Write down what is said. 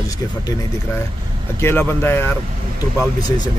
जिसके फट्टे नहीं दिख रहा है। अकेला बंदा है यार, तिरपाल भी सही से नहीं।